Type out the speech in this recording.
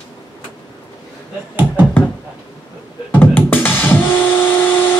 (no speech)